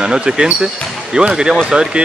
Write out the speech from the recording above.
Buenas noches, gente. Y bueno, queríamos saber qué